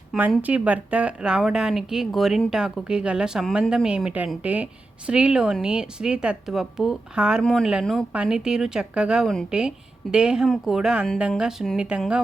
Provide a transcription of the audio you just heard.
మంచి భర్త రావడానికి గోరింటాకుకి గల సంబంధం ఏమిటంటే స్త్రీలోని స్త్రీతత్వపు హార్మోన్లను పనితీరు చక్కగా ఉంటే దేహం కూడా అందంగా సున్నితంగా.